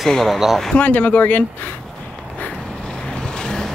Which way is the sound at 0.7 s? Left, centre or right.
Left.